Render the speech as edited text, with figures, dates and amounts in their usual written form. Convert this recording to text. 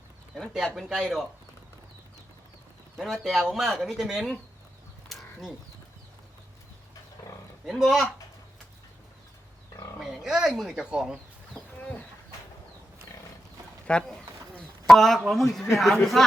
ให้มันแตกเป็นไก่ดอก แม่นว่าแตกออกมาก็มีแต่เหม็น นี่ เหม็นบ่ แม่งเอ้ย มือเจ้าของ คัด บอกว่ามึงสิไปหาผู้ชาย